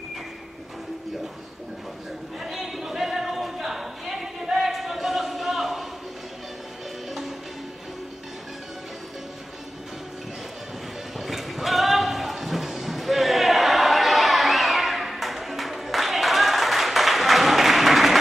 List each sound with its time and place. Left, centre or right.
2.4 s a sound: centre
7.1 s music: centre
11.1 s clip-clop: centre